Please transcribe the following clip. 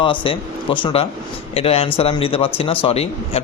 আছে প্রশ্নটা, এটার অ্যান্সার আমি দিতে পারছি না, সরি।